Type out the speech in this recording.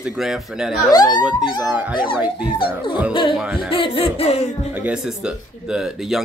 The grand finale. I don't know what these are. I didn't write these out. I don't write mine out. So I guess it's the young.